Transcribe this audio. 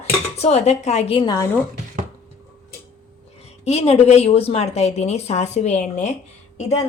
So ಅದಕ್ಕಾಗಿ ನಾನು ಈ ನಡುವೆ ಯೂಸ್ ಮಾಡ್ತಾ ಇದ್ದೀನಿ ಸಾಸಿವೆ ಎಣ್ಣೆ. ಇದನ್ನು.